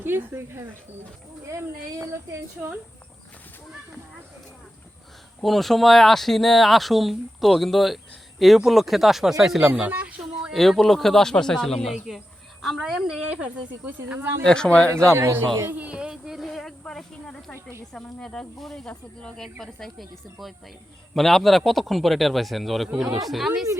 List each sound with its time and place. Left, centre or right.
0.0 s speech: right
5.4 s speech: centre
9.7 s a sound: centre
10.5 s speech: centre
13.4 s speech: centre
14.2 s speech: right
14.4 s speech: centre
15.1 s speech: right
15.7 s speech: centre